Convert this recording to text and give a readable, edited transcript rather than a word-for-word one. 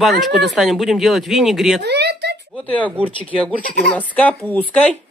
Баночку достанем, будем делать винегрет. Вот и огурчики. Огурчики у нас с капусткой.